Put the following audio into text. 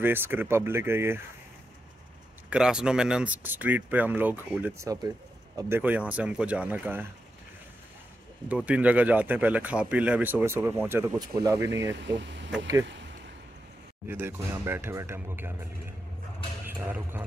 वेस्क Republic है ये। क्रास्नोमेनन street पे हम लोग, उलित्सा पे। अब देखो यहाँ से हमको जाना कहाँ है, 2-3 जगह जाते हैं, पहले खा पी लें। अभी सुबह सुबह पहुँचे तो कुछ खुला भी नहीं है एक तो। ओके, ये देखो यहाँ बैठे बैठे हमको क्या मिल गया, शाहरुख खान।